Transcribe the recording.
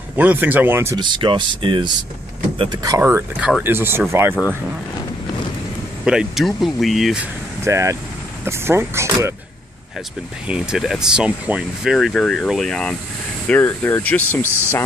One of the things I wanted to discuss is that the car is a survivor, but I do believe that the front clip has been painted at some point very, very early on. There are just some